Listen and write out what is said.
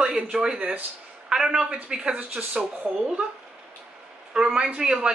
Really enjoy this. I don't know if it's because it's just so cold. It reminds me of